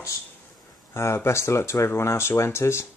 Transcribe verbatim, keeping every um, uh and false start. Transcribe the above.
Uh, best of luck to everyone else who enters.